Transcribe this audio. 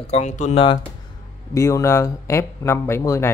Con tuner Pioneer F570 này.